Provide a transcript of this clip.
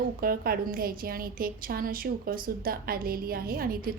उकळ काढून घ्यायची आणि इथे एक छान अशी उकळसुद्धा आलेली आहे आणि इथे.